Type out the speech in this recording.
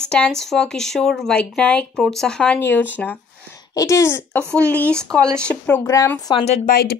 Stands for Kishore Vaigyanik Protsahan Yojana. It is a fully scholarship program funded by